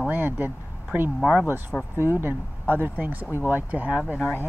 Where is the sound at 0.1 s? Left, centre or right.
Right.